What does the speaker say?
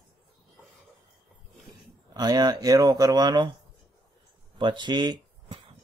અહીંયા એરો કરવાનો, પછી.